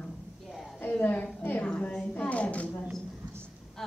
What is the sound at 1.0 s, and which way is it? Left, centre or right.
Speech, left.